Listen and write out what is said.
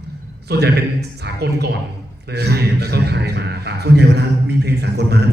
ส่วนใหญ่เป็นสากลก่อนเลยพี่แล้วก็ไทยมาตาม ส่วนใหญ่เวลามีเพลงสากลมาแล้ว